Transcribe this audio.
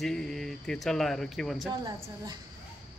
त्यो चल्लाहरू के भन्छ? चल्ला चल्ला।